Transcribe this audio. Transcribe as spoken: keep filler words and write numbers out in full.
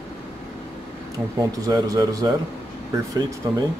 um ponto zero zero zero, perfeito também.